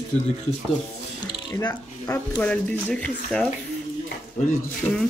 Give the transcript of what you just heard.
De Christophe. Et là, hop, voilà le buste de Christophe. Vas-y, Je vous montre.